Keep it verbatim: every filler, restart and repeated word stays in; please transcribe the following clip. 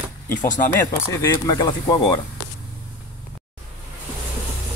em funcionamento para você ver como é que ela ficou agora.